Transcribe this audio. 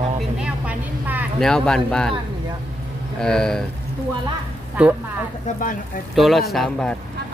เป็นแนวปลานิ่นบ้าน แนวบ้านบ้าน เออ ตัวละ 3 บาท ถ้าบ้าน ตัวละ 3 บาท